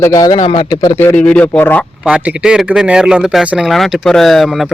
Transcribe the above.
அதுக்காக நம்ம டிப்பர் தேடி வீடியோ போடுறோம். பார்ட்டிக்கிட்டே இருக்குது. நேரில் வந்து பேசுனீங்களான்னா டிப்பரை முன்ன.